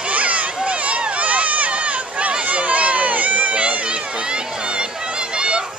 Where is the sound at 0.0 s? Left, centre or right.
Right.